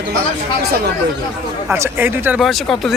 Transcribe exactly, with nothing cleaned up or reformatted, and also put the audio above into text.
পঁচানব্বই। আচ্ছা, এই দুইটার বয়সে কতদিন?